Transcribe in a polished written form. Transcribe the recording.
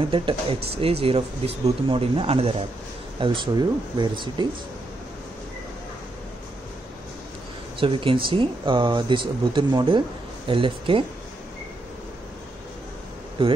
That XA0 this Bluetooth module in another app. I will show you where it is. So we can see this Bluetooth module LFK.